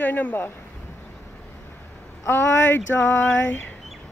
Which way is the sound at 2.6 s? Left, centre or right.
Left.